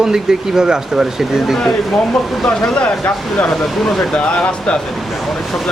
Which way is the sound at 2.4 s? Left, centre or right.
Left.